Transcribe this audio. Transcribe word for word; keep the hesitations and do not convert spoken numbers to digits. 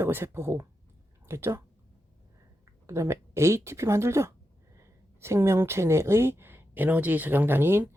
세포호흡. 됐죠? 그 다음에 ATP 만들죠? 생명체 내의 에너지 저장 단위인.